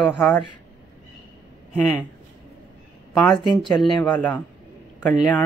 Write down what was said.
त्योहार हैं 5 दिन चलने वाला कल्याण।